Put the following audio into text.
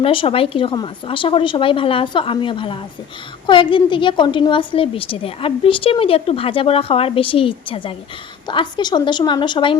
তোমরা সবাই কীরকম আছো? আশা করি সবাই ভালো আছো, আমিও ভালো আছি। কয়েকদিন থেকে কন্টিনিউয়াসলি বৃষ্টি দেয়, আর বৃষ্টির মধ্যে একটু ভাজা পোড়া খাওয়ার বেশি ইচ্ছা জাগে। তো আজকে সন্ধ্যার সময় আমরা সবাই।